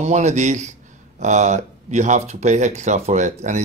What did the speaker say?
One of these, you have to pay extra for it, and